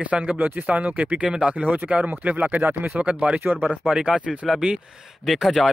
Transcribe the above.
पाकिस्तान के बलोचिस्तान और KPK में दाखिल हो चुका है और मुख्तलिफ इलाका जात में इस वक्त बारिश और बर्फबारी का सिलसिला भी देखा जा।